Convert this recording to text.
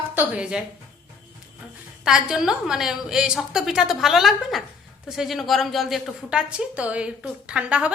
শক্ত হয়ে যায়, তার জন্য মানে এই শক্ত পিঠা তো ভালো লাগবে না, তো সেই জন্য গরম জল দিয়ে একটু ফুটাচ্ছি, তো একটু ঠান্ডা হবে।